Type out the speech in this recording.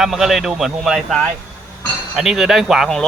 มันก็เลยดูเหมือนพวงมาลัยซ้าย อันนี้คือด้านขวาของรถ